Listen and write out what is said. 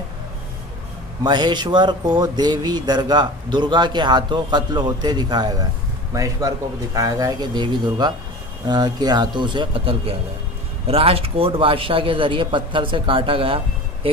महेश्वर को देवी दुर्गा के हाथों कत्ल होते दिखाया गया। महेश्वर को दिखाया गया है कि देवी दुर्गा के हाथों से कत्ल किया गया। राष्ट्रकूट बादशाह के ज़रिए पत्थर से काटा गया।